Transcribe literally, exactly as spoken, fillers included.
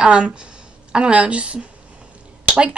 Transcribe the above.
Um, I don't know, just like.